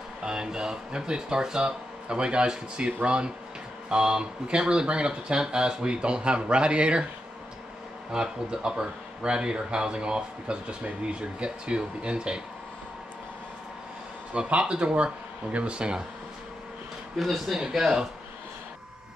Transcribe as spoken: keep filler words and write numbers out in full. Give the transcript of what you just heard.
And uh, hopefully it starts up. That way guys can see it run. Um, we can't really bring it up to temp as we don't have a radiator. And I pulled the upper radiator housing off because it just made it easier to get to the intake. So I'm gonna pop the door. We'll give this thing a give this thing a go.